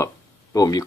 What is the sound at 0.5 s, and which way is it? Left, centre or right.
Speech, left.